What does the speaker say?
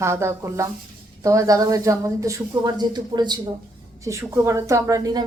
খাওয়া দাওয়া করলাম। তোমার দাদাভাইয়ের জন্মদিন তো শুক্রবার যেহেতু পড়েছিল, সেই শুক্রবারে তো আমরা নিরামিষ।